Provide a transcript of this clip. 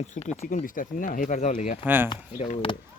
ছোট চিকন বৃষ্টি আছে না, হেপার যাওয়া লেগে। হ্যাঁ। এটা ওই।